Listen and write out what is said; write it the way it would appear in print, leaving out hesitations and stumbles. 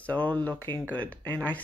So looking good. And I